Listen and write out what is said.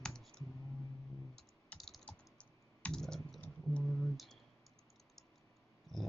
Web.org.